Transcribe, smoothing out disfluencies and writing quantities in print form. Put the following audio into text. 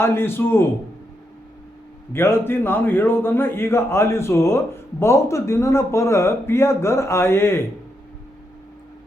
ಆಲಿಸು. ಗೆಳತಿ, ನಾನು ಹೇಳೋದನ್ನು ಈಗ ಆಲಿಸು. बहुत दिनन पर पिया घर आये.